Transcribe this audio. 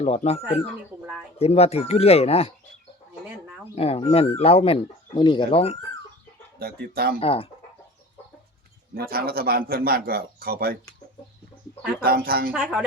ลอดเนาะเพิ่น ใช่เขามีกลุ่มไลน์ เห็นว่าถืออยู่เรื่อยนะ ให้แม่นแล้ว แม่นเล่าแม่นมื้อนี้ก็ลอง อยากติดตาม แนวทางรัฐบาลเพื่อนบ้านก็เข้าไป ติดตามทาง ถ้าเขา